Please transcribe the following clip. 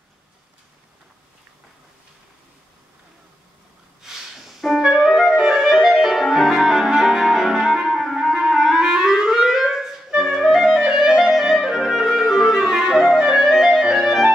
(no speech)